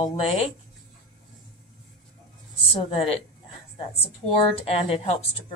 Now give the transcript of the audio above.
Leg so that it has that support and it helps to